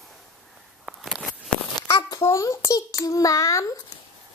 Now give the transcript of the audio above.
A plum to Mam.